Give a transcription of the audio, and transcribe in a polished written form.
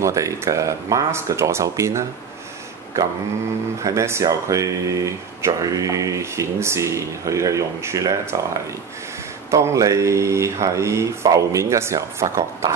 我哋嘅 mask 嘅左手邊啦。咁喺咩時候佢最顯示佢嘅用處呢？就係當你喺浮面嘅時候，發覺大。